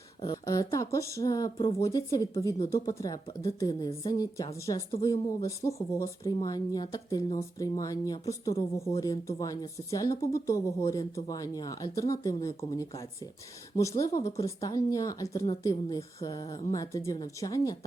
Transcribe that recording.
Також проводяться відповідно до потреб дитини заняття з жестової мови, слухового сприймання, тактильного сприймання, просторового орієнтування, соціально-побутового орієнтування, альтернативної комунікації. Можливо використання альтернативних методів навчання.